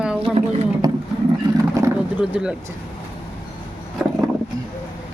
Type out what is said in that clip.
ওখানে বসবো, রোদ্দুর রোদ্দুর লাগছে।